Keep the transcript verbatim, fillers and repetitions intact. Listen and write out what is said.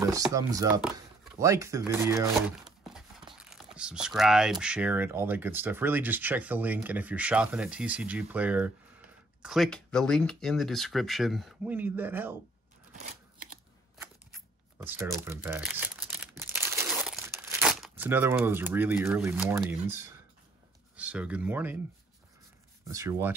This thumbs up, like the video, subscribe, share it, all that good stuff. Really just check the link, and if you're shopping at T C G Player, click the link in the description. We need that help. Let's start opening packs. It's another one of those really early mornings. So good morning. Unless you're watching.